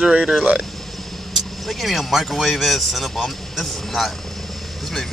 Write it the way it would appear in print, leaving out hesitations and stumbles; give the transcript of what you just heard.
Refrigerator, like. They gave me a microwave ass Cinnabon. This is not. This made me.